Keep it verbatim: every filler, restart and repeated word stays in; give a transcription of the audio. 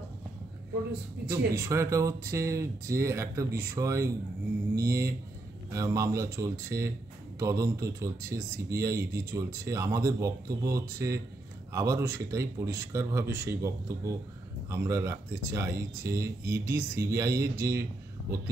Produce তো বিষয়টা হচ্ছে যে একটা বিষয় নিয়ে মামলা চলছে, তদন্ত চলছে, সিবিআই ইডি চলছে। আমাদের বক্তব্য হচ্ছে, আবারও সেটাই পরিষ্কারভাবে সেই বক্তব্য আমরা রাখতে চাই যে ইডি সিবিআই এর যে অতি